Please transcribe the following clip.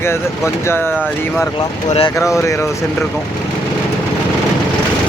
கொஞ்சம் அதிகமாக இருக்கலாம். ஒரு ஏக்கரா ஒரு 20 சென்ட் இருக்கும்.